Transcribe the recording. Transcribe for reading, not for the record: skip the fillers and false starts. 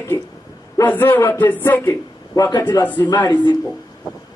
Wazee wateseke wakati rasilimali zipo.